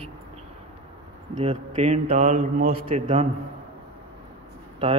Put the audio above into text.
Their paint almost is done.